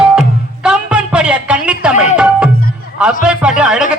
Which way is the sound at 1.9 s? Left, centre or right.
Left.